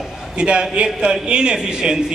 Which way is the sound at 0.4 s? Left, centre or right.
Centre.